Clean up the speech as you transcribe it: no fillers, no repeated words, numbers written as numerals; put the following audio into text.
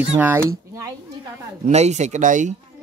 ថ្ងៃនៃសេចក្តី។